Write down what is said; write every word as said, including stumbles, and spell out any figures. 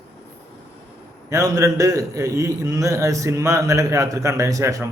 ഞാൻ ഒന്ന് രണ്ട് ഈ ഇന്ന് സിനിമ ഇന്നലെ രാത്രി കണ്ടതിന് ശേഷം.